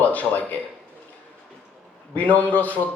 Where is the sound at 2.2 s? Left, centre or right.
Left.